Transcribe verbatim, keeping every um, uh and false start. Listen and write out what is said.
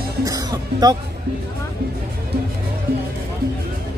Tok.